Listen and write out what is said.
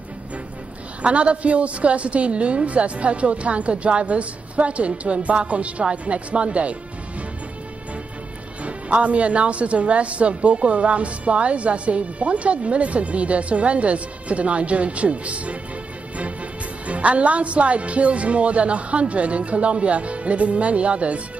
Another fuel scarcity looms as petrol tanker drivers threaten to embark on strike next Monday. Army announces arrest of Boko Haram spies as a wanted militant leader surrenders to the Nigerian troops. And landslide kills more than 100 in Colombia, leaving many others.